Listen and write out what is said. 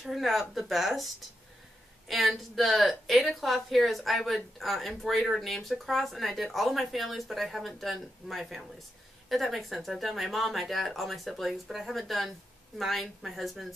Turned out the best. And the Aida cloth here is I would embroider names across, and I did all of my families, but I haven't done my families. If that makes sense. I've done my mom, my dad, all my siblings, but I haven't done mine, my husband's.